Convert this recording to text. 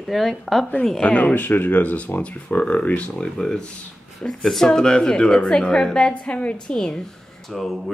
They're like up in the air. I know we showed you guys this once before or recently, but it's something I have to do every night. It's like her bedtime routine. So.